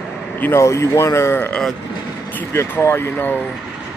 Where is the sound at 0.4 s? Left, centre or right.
Left.